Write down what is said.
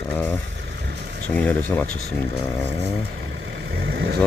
정렬해서 마쳤습니다. 그래서.